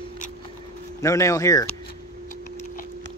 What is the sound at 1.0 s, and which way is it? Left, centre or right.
Speech, centre.